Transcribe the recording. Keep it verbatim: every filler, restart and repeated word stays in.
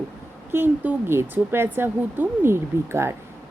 কিন্তু গেছো প্যাঁচা হুতুম নির্বিকার।